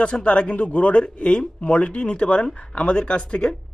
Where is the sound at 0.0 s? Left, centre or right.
Left.